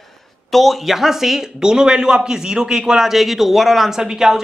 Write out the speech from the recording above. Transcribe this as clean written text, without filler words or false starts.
तो यहां से दोनों वैल्यू आपकी जीरो के इक्वल आ जाएगी, तो ओवरऑल आंसर भी क्या हो